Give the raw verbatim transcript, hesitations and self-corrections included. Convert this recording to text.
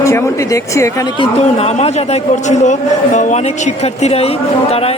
যেমনটি দেখছি, এখানে কিন্তু নামাজ আদায় করছিল অনেক শিক্ষার্থীরাই তারা।